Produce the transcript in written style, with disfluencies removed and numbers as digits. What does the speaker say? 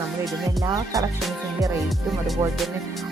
നമ്മൾ ഇടുന്ന എല്ലാ കളക്ഷൻസിന്റെ റേറ്റും അതുപോലെ തന്നെ.